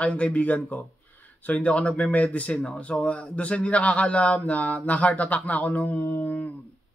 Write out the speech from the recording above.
Yung kaibigan ko. So hindi ako nagme-medicine, no. So doon sa hindi nakakaalam na heart attack na ako nung